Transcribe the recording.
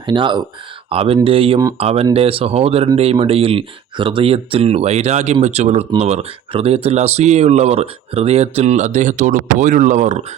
അവന്റെയും അവന്റെ സഹോദരന്റെയും ഇടയിൽ ഹൃദയത്തിൽ വൈരാഗ്യം വെച്ച് പുലർത്തുന്നവർ, ഹൃദയത്തിൽ അസൂയയുള്ളവർ, ഹൃദയത്തിൽ അദ്ദേഹത്തോട് പോരുള്ളവർ.